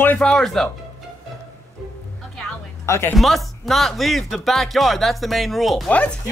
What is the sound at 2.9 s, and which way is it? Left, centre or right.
Speech, left.